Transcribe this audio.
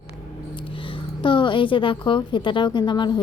তো এই যে দেখো ফিতাটাও কিন্তু আমার।